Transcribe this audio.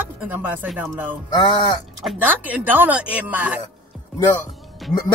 I'm about to say Domino. Dunkin' Donut in my. Yeah. No.